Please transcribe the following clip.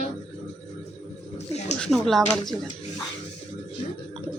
প্রশ্নগুলো আবার জিজ্ঞাসা।